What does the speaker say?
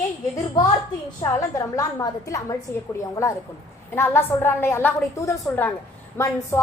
எதிர்பார்த்து இன்ஷா அல்லாஹ் இந்த ரமலான் மாதத்தில் அமல் செய்யக்கூடியவங்களா இருக்கணும். ஏன்னா அல்லாஹ் சொல்றான்ல, அல்லாஹ்வுடைய தூதர் சொல்றாங்க, மன்.